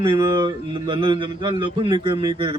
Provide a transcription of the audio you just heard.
లోపు మీకు.